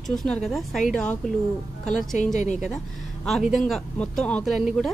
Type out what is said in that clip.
చూస్తున్నారు కదా, సైడ్ ఆకులు కలర్ చేంజ్ అయినాయి కదా, ఆ విధంగా మొత్తం ఆకులన్నీ కూడా.